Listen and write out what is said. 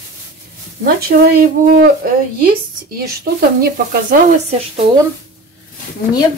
Начала его есть, и что-то мне показалось, что он не